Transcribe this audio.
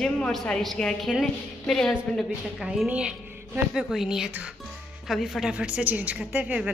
Gym और सारिश गया खेलने। मेरे हस्बैंड अभी तक आए नहीं है, घर पे कोई नहीं है, तो अभी फटाफट से चेंज करते हैं फिर।